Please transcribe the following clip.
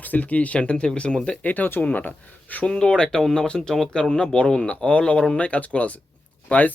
Silky শ্যান্টেন ফেব্রিক্সের মধ্যে। এটা হচ্ছে ওন্নাটা, সুন্দর একটা ওন্না পাচ্ছেন, চমৎকার ওন্না, বড় ওন্না, অল ওভার ওন্নায় কাজ করা আছে। প্রাইস।